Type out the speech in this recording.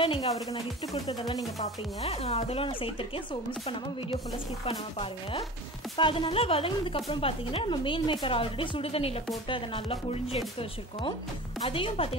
நீங்கள் அவருக்கு நான் கிஃப்ட் கொடுத்ததெல்லாம் நீங்கள் பார்ப்பீங்க, அதெல்லாம் நான் சேர்த்துருக்கேன். ஸோ மிஸ் பண்ணாமல் வீடியோ ஃபுல்லாக ஸ்கிப் பண்ணாமல் பாருங்கள். இப்போ அது நல்லா வதங்கினதுக்கப்புறம் பார்த்தீங்கன்னா நம்ம meal maker already சுடுதண்ணியில் போட்டு அதை நல்லா புழிஞ்சு எடுத்து வச்சுருக்கோம். அதையும் பார்த்தீங்கன்னா.